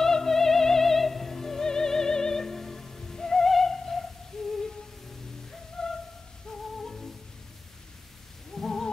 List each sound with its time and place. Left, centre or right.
0.0 s music: centre
5.8 s music: centre
8.5 s a sound: centre